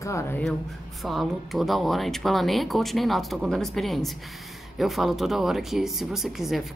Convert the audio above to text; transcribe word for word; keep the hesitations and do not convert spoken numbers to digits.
Cara, eu falo toda hora, e tipo, ela nem é coach nem nada, tô contando a experiência. Eu falo toda hora que se você quiser.